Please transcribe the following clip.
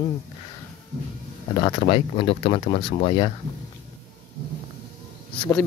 Doa terbaik untuk teman-teman semua ya. Seperti